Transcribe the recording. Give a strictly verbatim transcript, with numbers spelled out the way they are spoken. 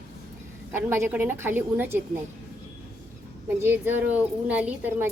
कारण माझ्याकडे ना खाली ऊनच येत नाही. म्हणजे जर ऊन आली तर माझ्या.